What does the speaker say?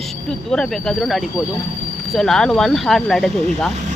ಎಷ್ಟು ದೂರ ಬೇಕಾದರೂ ನಡಿಬೋದು. ಸೊ ನಾನು 1 ಅವರ್ ನಡೆದೆ ಈಗ.